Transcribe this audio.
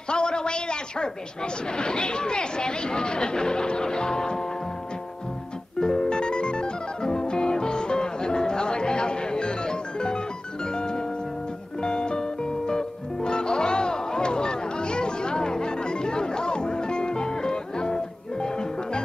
Throw it away, that's her business. Next dress, Ellie.